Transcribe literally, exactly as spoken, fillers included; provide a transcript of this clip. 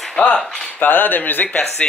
Ah! Parlant de musique par série.